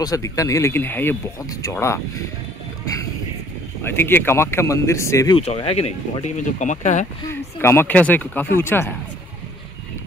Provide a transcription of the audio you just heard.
से दिखता नहीं है, लेकिन है ये बहुत चौड़ा। I think ये कामाख्या मंदिर से भी ऊंचा है कि नहीं? गुवाहाटी में जो कामाख्या है, कामाख्या से काफ़ी ऊंचा है।